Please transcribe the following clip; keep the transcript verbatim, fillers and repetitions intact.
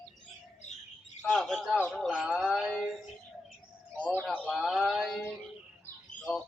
ข้าพเจ้าทั้งหลาย ขอถวาย ดอก